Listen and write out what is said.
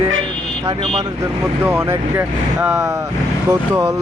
স্থানীয় মানুষদের মধ্যে অনেক কৌতূহল।